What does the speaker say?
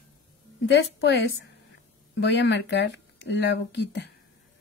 Después voy a marcar la boquita.